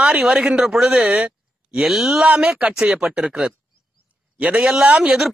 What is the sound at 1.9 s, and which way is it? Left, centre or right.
Speech, centre.